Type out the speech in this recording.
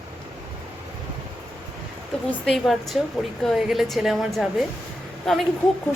তো বুঝতেই পারছো, পরীক্ষা হয়ে গেলে ছেলে আমার যাবে। তো আমি খুব খুশি।